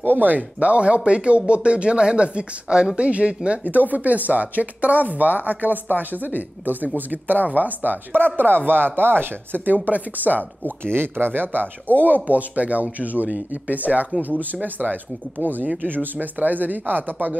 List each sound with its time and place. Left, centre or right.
0.0 s speech: right
0.4 s speech: right
3.6 s speech: right
9.8 s speech: right
10.8 s speech: right